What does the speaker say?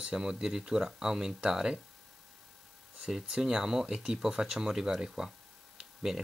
Possiamo addirittura aumentare, selezioniamo e tipo facciamo arrivare qua. Bene.